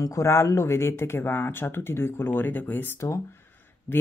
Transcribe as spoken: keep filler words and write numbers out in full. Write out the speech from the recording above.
Un corallo, vedete che va, c'ha tutti e due i colori da questo.